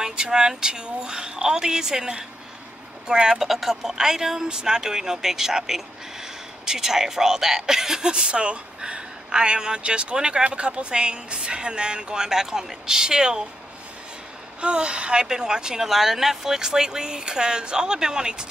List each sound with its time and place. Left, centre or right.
0.0 s a woman's voice: centre
14.6 s a woman's voice: right